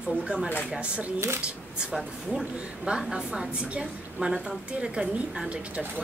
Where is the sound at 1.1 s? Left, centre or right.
Right.